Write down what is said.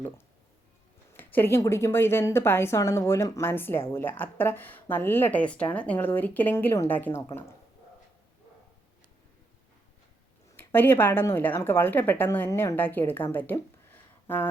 ശരിക്കും കുടിക്കുമ്പോൾ ഇതെന്ത് പായസമാണെന്ന് പോലും മനസ്സിലാവില്ല. അത്ര നല്ല ടേസ്റ്റാണ്. നിങ്ങളിത് ഒരിക്കലെങ്കിലും ഉണ്ടാക്കി നോക്കണം. വലിയ പാടൊന്നുമില്ല, നമുക്ക് വളരെ പെട്ടെന്ന് തന്നെ ഉണ്ടാക്കിയെടുക്കാൻ പറ്റും.